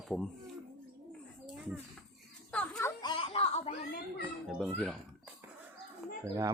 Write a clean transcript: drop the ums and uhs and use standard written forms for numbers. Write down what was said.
ผม ตอบเท้าแตะเราเอาไปให้แม่ ให้เบิ่งพี่น้อง สวยงาม